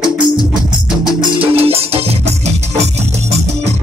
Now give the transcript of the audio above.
(no speech)